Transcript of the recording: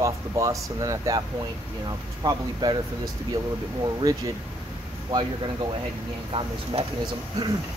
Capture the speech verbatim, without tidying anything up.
Off the bus, and then at that point, you know, it's probably better for this to be a little bit more rigid while you're gonna go ahead and yank on this mechanism.